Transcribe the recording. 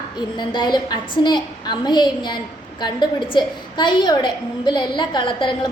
ഇന്നെന്തായാലും അച്ഛനെ അമ്മയെയും ഞാൻ കണ്ടുപിടിച്ച് കൈയോടെ മുമ്പിലെല്ലാ കള്ളത്തരങ്ങളും.